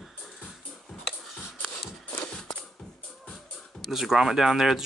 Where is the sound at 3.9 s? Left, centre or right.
Centre.